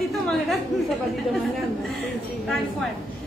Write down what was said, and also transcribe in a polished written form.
Más grande. Un zapatito más grande, sí. Tal cual.